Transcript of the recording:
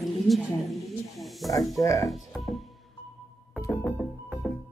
Like that.